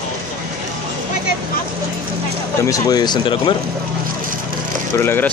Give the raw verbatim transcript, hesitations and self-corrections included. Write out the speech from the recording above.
También se puede sentar a comer. Pero la gracia